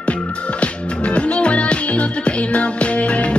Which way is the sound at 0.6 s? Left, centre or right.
Left.